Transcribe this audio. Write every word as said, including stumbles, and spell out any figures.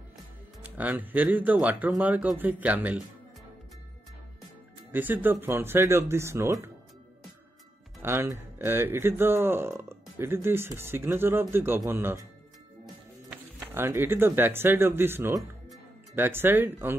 And here is the watermark of a camel. This is the front side of this note, and uh, it is the it is the signature of the governor, and it is the back side of this note. Back side on.